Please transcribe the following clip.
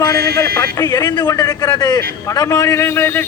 மாநிலங்கள் பற்றி எரிந்து கொண்டிருக்கிறது. வட மாநிலங்களில்.